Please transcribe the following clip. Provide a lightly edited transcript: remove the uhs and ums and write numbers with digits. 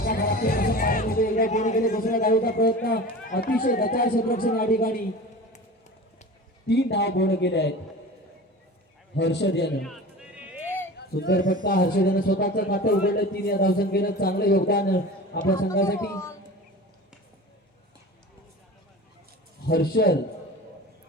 एकदा पूर्ण केले. दुसऱ्या धावेचा प्रयत्न, अतिशय गचाळ क्षेत्ररक्षण या ठिकाणी. तीन धाव पूर्ण केले आहेत हर्षद यानं. सुंदर फटका. हर्षद यानं स्वतःचं खातं उघडलं. 3 या धावसंख्येनं चांगलं योगदान आपल्या संघासाठी हर्षल.